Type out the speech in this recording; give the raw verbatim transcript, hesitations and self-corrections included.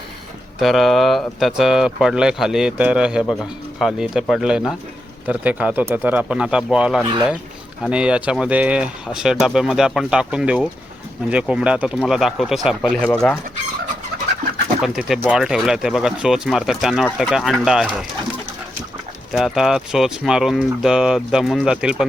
तर अ, त्याचं पडलं आहे खाली. तर हे बघा, खाली ते पडलं आहे ना, तर ते खात होतं. तर आपण आता बॉल आणला आहे आणि याच्यामध्ये अशा डब्यामध्ये आपण टाकून देऊ. म्हणजे कोंबड्या आता तुम्हाला दाखवतो सॅम्पल. हे बघा, आपण तिथे बॉल ठेवला आहे. ते बघा, चोच मारतात, त्यांना वाटतं का अंडा आहे. ते आता चोच मारून द दमून जातील पण.